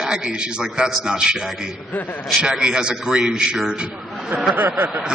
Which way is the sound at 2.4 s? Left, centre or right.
Centre.